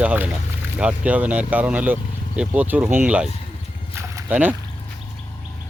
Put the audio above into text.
হবে না, ঘাটতি হবে না। এর কারণ হলো এ প্রচুর হুংলাই, তাই না?